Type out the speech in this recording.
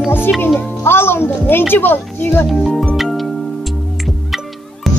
Насибини ал ондон энчи болуп сүйгөн.